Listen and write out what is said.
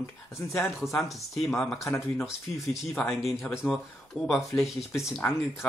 Das ist ein sehr interessantes Thema. Man kann natürlich noch viel, viel tiefer eingehen. Ich habe es nur oberflächlich ein bisschen angekratzt.